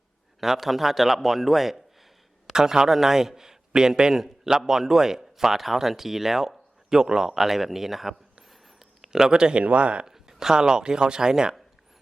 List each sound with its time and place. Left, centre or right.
0.3 s a man's voice: centre
2.5 s a man's voice: centre
9.6 s speech: right
10.1 s speech: centre